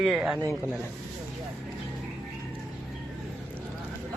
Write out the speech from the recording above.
Sige, anuhin ko na lang.